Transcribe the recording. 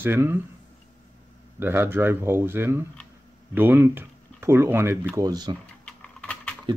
The hard drive housing. Don't pull on it because it